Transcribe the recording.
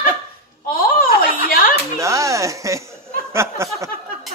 Oh, yummy! Nice.